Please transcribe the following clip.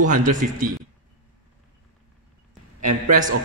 250 and press OK.